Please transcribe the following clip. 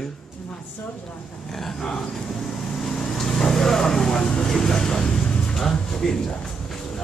Masuk, silakan. Ya. Nah. Pindah. Hah? Pindah.